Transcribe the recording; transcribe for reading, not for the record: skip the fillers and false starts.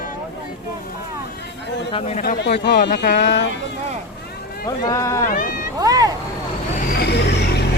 ครับนี่นะครับกล้วยทอดนะครับ รถมา